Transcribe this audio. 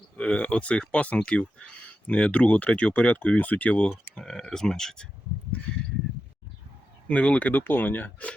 Оцих пасинків другого, третього порядку, він суттєво зменшиться. Невелике доповнення.